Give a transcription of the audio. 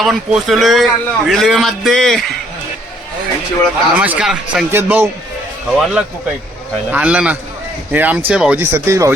आपण पोहोचलेलोय रेल्वेमध्ये. नमस्कार संकेत भाऊ. खाऊ आणला तू काही खायला? आणलं ना. हे आमचे भाऊजी सतीश भाऊजी.